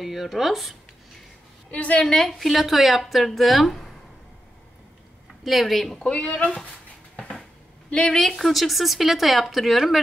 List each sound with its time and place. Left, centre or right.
0.0 s speech: centre
1.7 s speech: left
2.1 s speech: centre
5.4 s speech: centre
6.0 s speech: centre
7.9 s speech: centre
8.2 s speech: centre